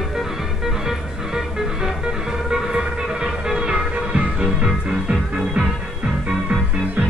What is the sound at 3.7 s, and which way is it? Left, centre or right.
Music, right.